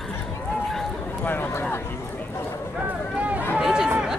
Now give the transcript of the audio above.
I don't bring her to Eagles games. They just left.